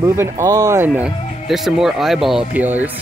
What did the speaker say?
Moving on, there's some more eyeball peelers.